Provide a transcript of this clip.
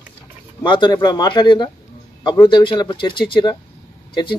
మాతో ఎప్పుడు మాట్లాడిందా? అభివృద్ధి విషయంలో ఎప్పుడు చర్చించిరా?